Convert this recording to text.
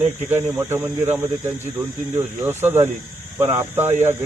अनेक ठिकाणी मठमंदिरामध्ये त्यांची 2-3 दिवस व्यवस्था झाली, पण आता या.